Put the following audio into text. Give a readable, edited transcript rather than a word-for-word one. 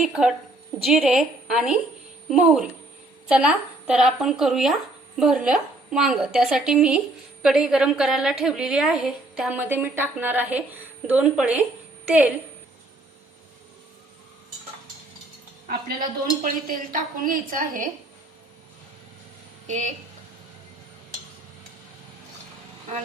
तिखट, जिरे आणि मोहरी. चला तर आपण करूया भरलं वांग. त्यासाठी मी कढई गरम करायला ठेवलेली आहे. त्यामध्ये मी टाकणार आहे 2 पळे तेल. आपल्याला 2 पळी तेल टाकून घ्यायचं आहे. एक.